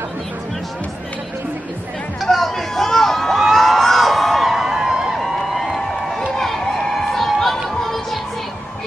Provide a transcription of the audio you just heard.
On the international stage. About me, come on! Correct. So unapologetic.